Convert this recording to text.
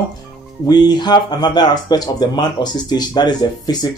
We have another aspect of the Mand Ossey Station, that is the physical.